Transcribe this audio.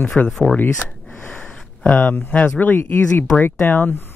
For the 40s. Has really easy breakdown.